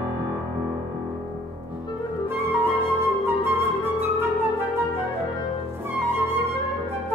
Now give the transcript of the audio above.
(no speech)